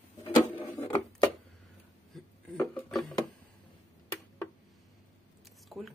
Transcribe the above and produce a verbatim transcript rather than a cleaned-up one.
Сколько?